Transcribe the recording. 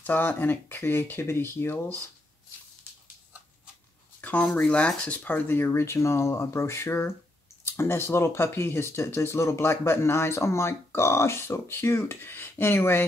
Thought and creativity heals. Calm, relax is part of the original brochure. And this little puppy, his little black button eyes. Oh my gosh, so cute. Anyway,